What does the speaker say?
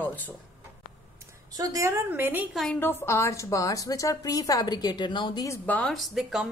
Also. So there are many kind of arch bars which are prefabricated. Now these bars, they come